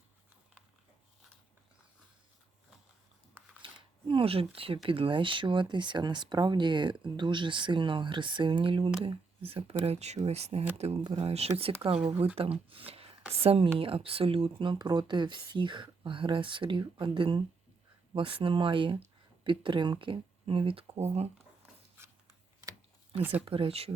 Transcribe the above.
Можуть підлещуватися, насправді дуже сильно агресивні люди. Заперечую, весь негатив вбираю. Що цікаво, ви там самі абсолютно проти всіх агресорів. Один, у вас немає підтримки ні від кого. Заперечую.